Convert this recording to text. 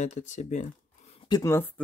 Этот себе 15.